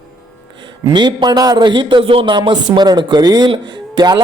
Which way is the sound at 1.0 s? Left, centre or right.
Right.